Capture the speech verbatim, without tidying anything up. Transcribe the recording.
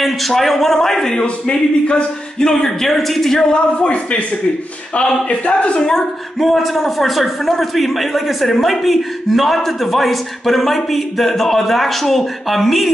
And try out one of my videos, maybe because, you know, you're guaranteed to hear a loud voice, basically. Um, if that doesn't work, move on to number four. And sorry, for number three, like I said, it might be not the device, but it might be the, the, uh, the actual uh, media.